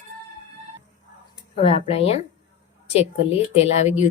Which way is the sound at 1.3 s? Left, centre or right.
Left.